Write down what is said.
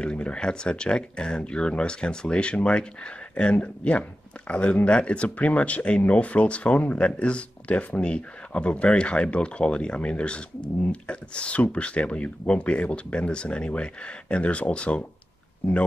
Millimeter headset jack and your noise cancellation mic. And yeah, other than that, it's a pretty much a no-frills phone that is definitely of a very high build quality. I mean, it's super stable. You won't be able to bend this in any way. And there's also no